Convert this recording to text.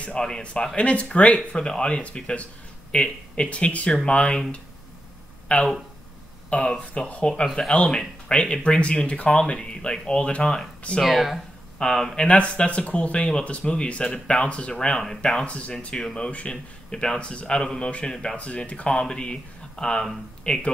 The audience laugh, and it's great for the audience because it takes your mind out of the whole of the element, right? It brings you into comedy like all the time. So, and that's the cool thing about this movie is that it bounces around. It bounces into emotion. It bounces out of emotion. It bounces into comedy. It goes.